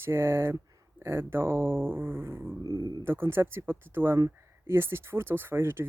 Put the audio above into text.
Się do koncepcji pod tytułem Jesteś twórcą swojej rzeczywistości.